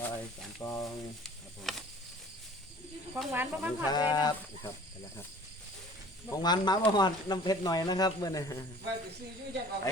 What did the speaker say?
สามกล่องครับผม ของหวานบ่มาหอดเลย ครับครับไปแล้วครับ ของหวานมาบ่ฮอดน้ำเพชรหน่อยนะครับเมื่อนี้ ว่าจะซื้ออยู่ยังออก